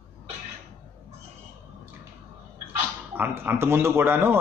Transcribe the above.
అంతకుముందు కూడాను.